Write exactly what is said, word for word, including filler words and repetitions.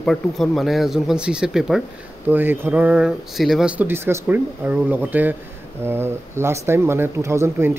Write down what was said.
Paper টুখন মানে যোনখন C set paper, তো সেইখনৰ চিলেবাছটো ডিছকাছ কৰিম আৰু লগতে লাষ্ট টাইম মানে two thousand twenty.